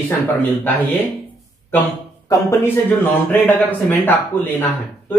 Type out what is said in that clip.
पर मिलता है ये कंपनी से जो नॉन ट्रेड अगर सीमेंट आपको लेना है तो।